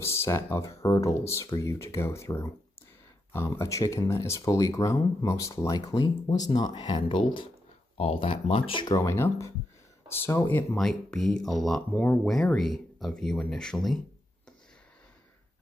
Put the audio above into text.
Set of hurdles for you to go through. A chicken that is fully grown most likely was not handled all that much growing up, so it might be a lot more wary of you initially.